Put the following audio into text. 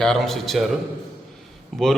Carroms ఇచ్చారు. Bore.